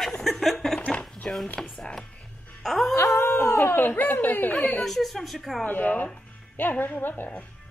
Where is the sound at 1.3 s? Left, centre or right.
Centre.